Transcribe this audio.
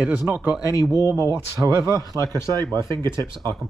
It has not got any warmer whatsoever. Like I say, my fingertips are